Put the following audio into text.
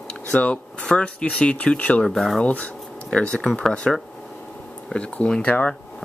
So first you see two chiller barrels. There's a compressor. There's a cooling tower.